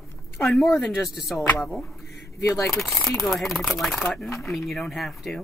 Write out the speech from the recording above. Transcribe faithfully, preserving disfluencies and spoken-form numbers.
On more than just a soul level. If you like what you see, go ahead and hit the like button. I mean, you don't have to.